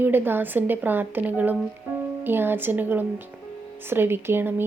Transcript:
ദാസന്റെ പ്രാർത്ഥനകളും യാചനകളും ശ്രവിക്കണമേ.